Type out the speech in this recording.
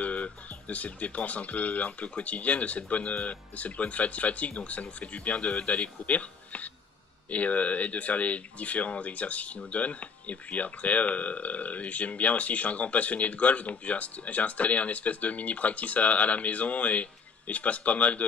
De cette dépense un peu quotidienne, de cette bonne fatigue. Donc ça nous fait du bien d'aller courir et de faire les différents exercices qu'ils nous donnent. Et puis après, j'aime bien aussi, je suis un grand passionné de golf, donc j'ai installé un espèce de mini practice à la maison et je passe pas mal.